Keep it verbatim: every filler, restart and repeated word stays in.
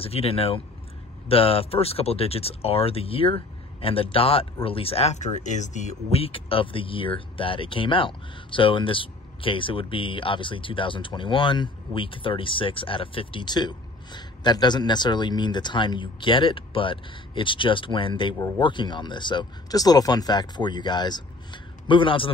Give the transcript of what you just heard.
If you didn't know, the first couple of digits are the year, and the dot release after is the week of the year that it came out. So in this case, it would be obviously two thousand twenty-one, week thirty-six out of fifty-two. That doesn't necessarily mean the time you get it, but it's just when they were working on this. So just a little fun fact for you guys. Moving on to the